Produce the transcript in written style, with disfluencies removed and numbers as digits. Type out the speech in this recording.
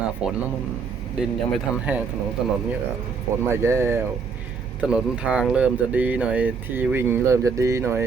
น้าฝนนะมันดินยังไม่ทันแห้งถนนเนี้ยฝนมาแย่ว ถนนทางเริ่มจะดีหน่อย ที่วิ่งเริ่มจะดีหน่อย